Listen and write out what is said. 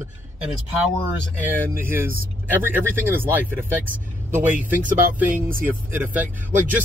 And his powers and his everything in his life. It affects the way he thinks about things. It affects, like, just